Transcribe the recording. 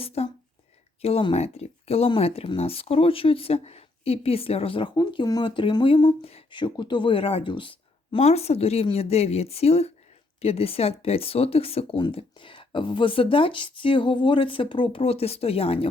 300 кілометрів. Кілометри в нас скорочуються, і після розрахунків ми отримуємо, що кутовий радіус Марса дорівнює 9,55 секунди. В задачці говориться про протистояння.